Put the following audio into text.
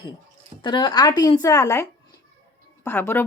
तर 8 इंच आलाय पहा, बरोबर.